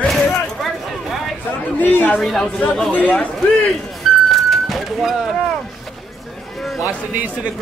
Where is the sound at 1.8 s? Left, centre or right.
Left.